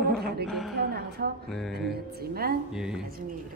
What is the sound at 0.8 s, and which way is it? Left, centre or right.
A woman's voice, right.